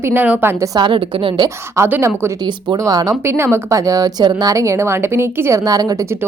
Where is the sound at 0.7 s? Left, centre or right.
Right.